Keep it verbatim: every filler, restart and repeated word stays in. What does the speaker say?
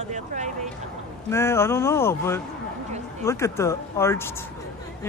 Their private account. Nah, I don't know, but Interesting. Look at the arched.